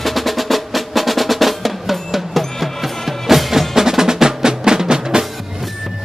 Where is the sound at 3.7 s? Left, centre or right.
Centre.